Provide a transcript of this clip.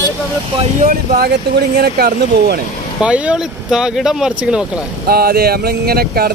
നമ്മള് പയ്യോളി ഭാഗത്ത് കൂടി ഇങ്ങനെ കടന്നു പോവാണ്. പയ്യോളി തകിടം മറിച്ചിക്കണ മക്കളെ. അതെ, നമ്മളിങ്ങനെ.